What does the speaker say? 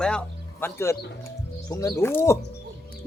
แล้ววันเกิด ถุงเงินโอ้